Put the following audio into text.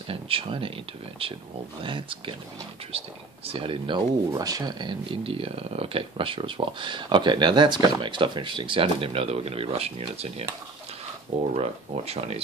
And China intervention. Well, that's going to be interesting. See, I didn't know Russia and India. Okay, Russia as well. Okay, now that's going to make stuff interesting. See, I didn't even know there were going to be Russian units in here. Or Chinese.